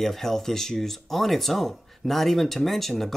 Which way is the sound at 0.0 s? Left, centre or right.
Centre.